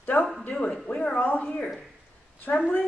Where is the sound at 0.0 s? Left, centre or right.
Left.